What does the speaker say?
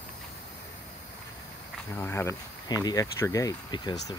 Now I have a handy extra gate because there's